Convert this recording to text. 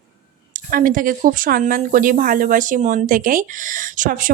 আমি তাকে খুব সম্মান করি, ভালোবাসি মন থেকেই সবসময়।